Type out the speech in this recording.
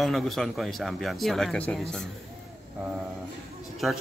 Ang nagustuhan ko is ambience. So Yung like I said, it's ambience. Sa church.